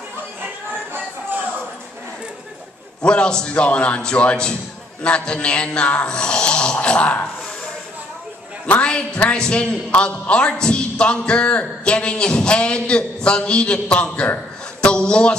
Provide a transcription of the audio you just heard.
What else is going on, George? Nothing, man. My impression of Archie Bunker getting head from Edith Bunker. The lost.